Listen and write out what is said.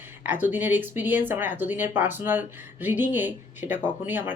এতদিনের এক্সপিরিয়েন্স, আমার এতদিনের পার্সোনাল রিডিংয়ে সেটা কখনোই আমার।